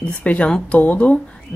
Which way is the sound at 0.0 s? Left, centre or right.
Left.